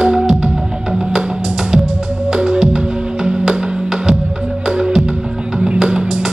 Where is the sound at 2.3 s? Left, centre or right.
Centre.